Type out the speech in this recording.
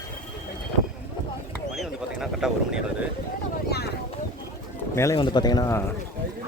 மணி வந்து பார்த்திங்கன்னா கரெக்டாக 1 மணி ஆகுது. மேலே வந்து பார்த்திங்கன்னா.